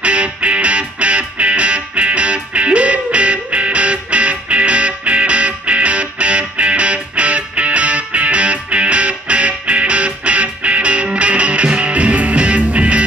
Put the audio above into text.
(no speech)